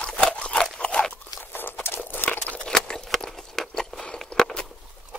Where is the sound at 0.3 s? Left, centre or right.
Left.